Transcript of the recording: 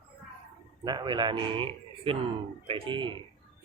ณเวลานี้ขึ้นไปที่